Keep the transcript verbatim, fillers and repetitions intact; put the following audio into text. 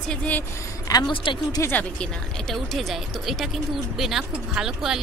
যে অ্যাম্বোসটা কি উঠে যাবে কিনা, এটা উঠে যায়, তো এটা কিন্তু উঠবে না, খুব ভালো কোয়ালিটি।